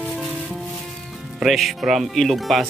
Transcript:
Fresh from Ilog Pasig.